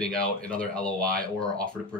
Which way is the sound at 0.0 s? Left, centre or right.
Centre.